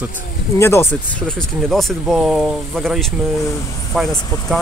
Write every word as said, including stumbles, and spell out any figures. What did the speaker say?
Niedosyt, przede wszystkim niedosyt, bo zagraliśmy fajne spotkanie.